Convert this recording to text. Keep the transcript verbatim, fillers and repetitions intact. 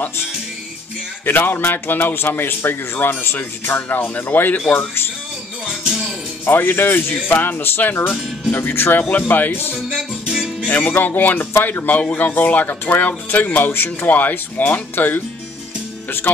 It automatically knows how many speakers are running as soon as you turn it on. And the way it works, all you do is you find the center of your treble and bass, and we're gonna go into fader mode. We're gonna go like a twelve to two motion twice. One, two. It's gonna